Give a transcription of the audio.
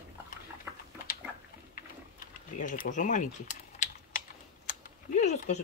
Я же тоже маленький. Я же, скажи.